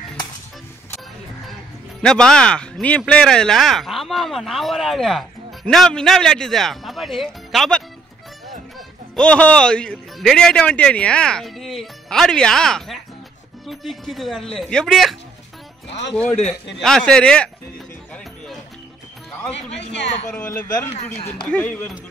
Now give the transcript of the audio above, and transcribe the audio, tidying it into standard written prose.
என்னப்பா நீ பிளேயரா இதுல? ஆமா ஆமா, நான் ஒரு ஆளு. என்ன என்ன விளையாட்டு இது? கபடி. கபடி. ஓஹோ, ரெடி ஆயிட்டே வந்துட்டியா நீ? ஆடுவியா? துடிக்குது வரல. எப்படி? ஓடு. ஆ சரி. கால் துடிக்குதுன்னா கூட பரவாயில்ல, விரல் துடிக்குது, கை விரல்.